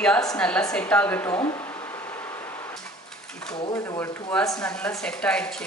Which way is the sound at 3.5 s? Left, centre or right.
Centre.